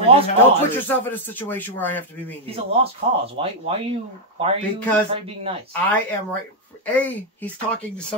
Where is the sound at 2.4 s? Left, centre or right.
Centre.